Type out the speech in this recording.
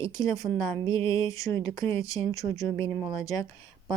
İki lafından biri şuydu: Kraliçenin çocuğu benim olacak.